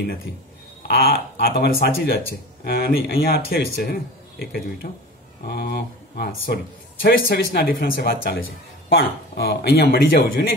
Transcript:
નથી. આ તમારે સાચી જ વાત છે. નહીં, અહીંયા 28 છે ને, એક જ મિનિટ. હા, સોરી, 26 26ના ડિફરન્સે વાત ચાલે છે, પણ અહીંયા મળી જવું જોઈએ ને.